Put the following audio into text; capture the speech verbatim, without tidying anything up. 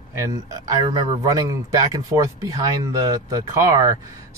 And I remember running back and forth behind the, the car.